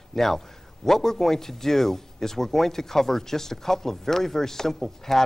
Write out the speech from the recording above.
Now, what we're going to do is we're going to cover just a couple of very, very simple patterns.